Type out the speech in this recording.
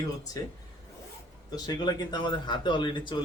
হচ্ছে। তো সেগুলো কিন্তু আমাদের হাতে অলরেডি চলে।